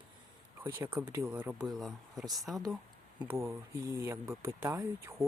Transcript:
Хоча Кабріла робила розсаду, бо її якби питають,